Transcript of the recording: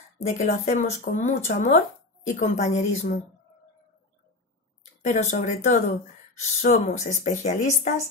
de que lo hacemos con mucho amor y compañerismo. Pero sobre todo, somos especialistas.